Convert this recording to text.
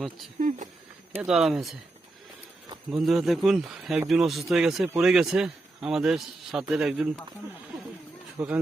হচ্ছে এ তো আরামে আছে। বন্ধুরা দেখুন, একজন অসুস্থ হয়ে গেছে, পড়ে গেছে। আমাদের সাথে একজন।